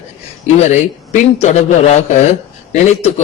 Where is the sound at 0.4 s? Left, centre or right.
Left.